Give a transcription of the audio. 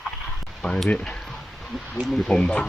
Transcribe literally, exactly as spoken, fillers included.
ไปพี่ เดี๋ยวผม